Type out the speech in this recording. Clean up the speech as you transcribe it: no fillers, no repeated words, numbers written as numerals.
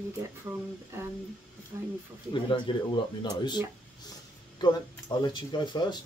You get from the foamy frothy If you don't get it all up your nose. Yeah. Go on then, I'll let you go first.